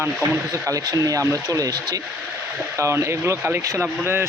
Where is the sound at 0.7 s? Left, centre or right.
Right.